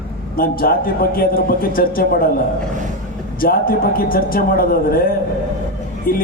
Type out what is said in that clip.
ನಾನು ಜಾತಿ ಬಗ್ಗೆ ಅದ್ರ ಬಗ್ಗೆ ಚರ್ಚೆ ಮಾಡಲ್ಲ. ಜಾತಿ ಬಗ್ಗೆ ಚರ್ಚೆ ಮಾಡೋದಾದ್ರೆ ಇಲ್ಲಿ.